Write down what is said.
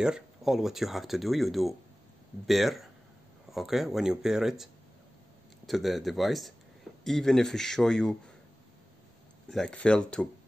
All what you have to do, you do pair. Okay, when you pair it to the device, even if it show you like failed to.